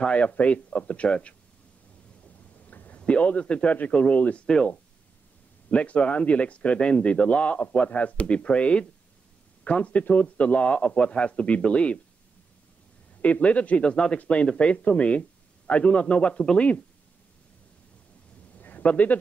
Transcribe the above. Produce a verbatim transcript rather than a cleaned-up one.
Entire faith of the Church. The oldest liturgical rule is still lex orandi, lex credendi. The law of what has to be prayed constitutes the law of what has to be believed. If liturgy does not explain the faith to me, I do not know what to believe. But liturgy